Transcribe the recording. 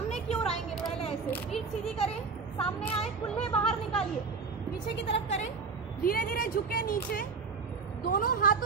सामने की ओर आएंगे पहले ऐसे, पीठ सीधी करें, सामने आए, कुल्हे बाहर निकालिए, पीछे की तरफ करें, धीरे धीरे झुके नीचे, दोनों हाथों।